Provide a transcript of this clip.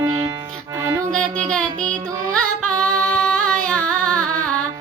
अनुगत गति तू अपाया।